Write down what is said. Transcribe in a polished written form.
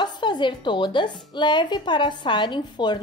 Após fazer todas, leve para assar em forno.